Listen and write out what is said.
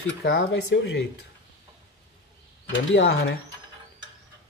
Ficar vai ser o jeito. Gambiarra, né?